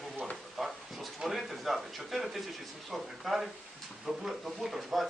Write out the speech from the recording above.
Говориться, так, що створити, взяти 4700 гектарів, добуток 20.